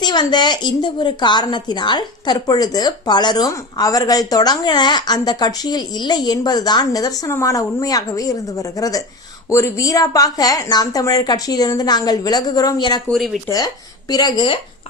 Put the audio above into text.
வந்த இந்த ஒரு காரணத்தினால் தற்பொழுது பலரும் அவர்கள் தொடங்கின அந்த கட்சியில் இல்லை என்பதுதான் நிதர்சனமான உண்மையாகவே இருந்து வருகிறது. ஒரு வீராப்பாக நாம் தமிழர் கட்சியிலிருந்து நாங்கள் விலகுகிறோம் என கூறிவிட்டு பிறகு